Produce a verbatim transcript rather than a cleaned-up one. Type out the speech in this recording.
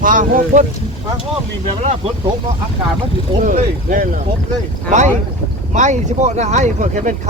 ผ้าห่มเบิด ฟ้าห้องนี่แบบว่าฝนตกเนาะอากาศมันสิอบเลย แม่นล่ะ อบเลย ไม้ไม้เฉพาะนะให้เพิ่นแค่เป็น